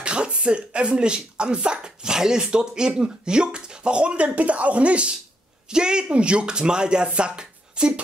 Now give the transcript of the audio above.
Kratzt öffentlich am Sack, weil es dort eben juckt. Warum denn bitte auch nicht? Jedem juckt mal der Sack. Sie